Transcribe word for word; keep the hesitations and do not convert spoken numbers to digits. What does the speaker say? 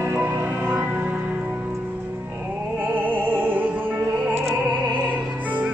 All the world.